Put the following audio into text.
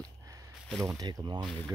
It won't take them long to